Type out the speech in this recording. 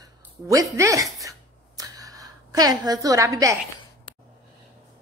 With this. Okay, let's do it. I'll be back.